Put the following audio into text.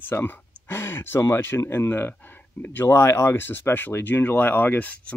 so much in the July, August especially. June, July, August.